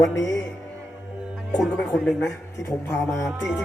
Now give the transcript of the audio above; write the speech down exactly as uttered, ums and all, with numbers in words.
วันนี้ คุณก็เป็นคนหนึ่งนะ ที่ผมพามาที่ที่